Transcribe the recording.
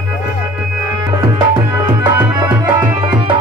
(no speech)